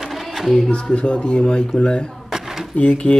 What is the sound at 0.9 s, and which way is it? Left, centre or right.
Speech, left.